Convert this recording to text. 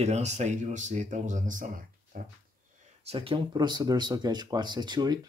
Esperança aí de você estar usando essa máquina, tá? Isso aqui é um processador socket 478.